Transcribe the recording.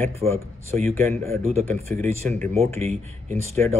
Network, so you can do the configuration remotely instead